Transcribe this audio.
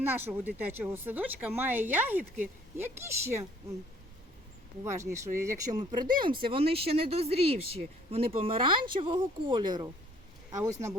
Нашого дитячого садочка має ягідки, які ще, уважніше, якщо ми придивимося, вони ще не дозрівші, вони помаранчевого кольору. А ось на